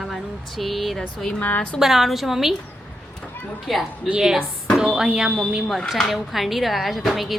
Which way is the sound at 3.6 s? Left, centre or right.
Centre.